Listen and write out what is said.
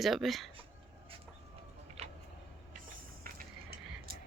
যাবে।